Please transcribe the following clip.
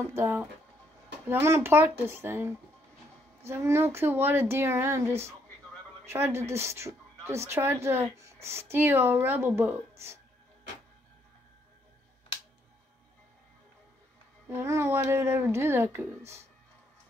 Jumped out. But I'm gonna park this thing, because I have no clue why the DRM just tried to steal rebel boats. I don't know why they would ever do that, Goose.